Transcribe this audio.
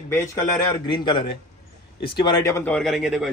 Beige colour है और green colour है। इसकी वैरायटी अपन कवर करेंगे। देखो।